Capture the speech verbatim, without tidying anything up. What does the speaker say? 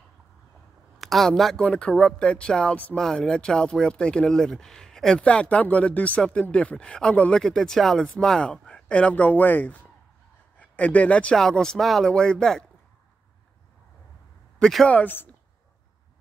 I'm not gonna corrupt that child's mind and that child's way of thinking and living. In fact, I'm gonna do something different. I'm gonna look at that child and smile, and I'm gonna wave. And then that child gonna smile and wave back. Because